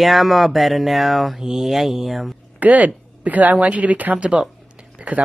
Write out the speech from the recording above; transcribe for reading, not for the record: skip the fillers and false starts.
Yeah, I'm all better now. Yeah, I am. Good, because I want you to be comfortable. Because I